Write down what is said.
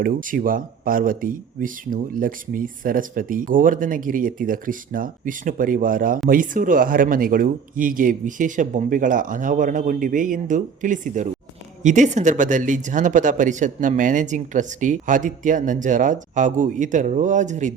ಶಿವ, ಪಾರ್ವತಿ, ವಿಷ್ಣು, ಲಕ್ಷ್ಮಿ, ಸರಸ್ವತಿ, ಗೋವರ್ಧನಗಿರಿ ಎತ್ತಿದ ಕೃಷ್ಣ, ವಿಷ್ಣು ಪರಿವಾರ, ಮೈಸೂರು ಅರಮನೆಗಳು ಹೀಗೆ ವಿಶೇಷ ಬೊಂಬೆಗಳ ಅನಾವರಣಗೊಂಡಿವೆ ಎಂದು ತಿಳಿಸಿದರು. ಇದೇ ಸಂದರ್ಭದಲ್ಲಿ ಜಾನಪದ ಪರಿಷತ್ನ ಮ್ಯಾನೇಜಿಂಗ್ ಟ್ರಸ್ಟಿ ಆದಿತ್ಯ ನಂಜರಾಜ್ ಹಾಗೂ ಇತರರು ಹಾಜರಿದ್ದರು.